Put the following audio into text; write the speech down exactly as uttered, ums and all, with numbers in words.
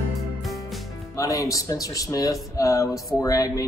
My name's Spencer Smith uh, with four Ag.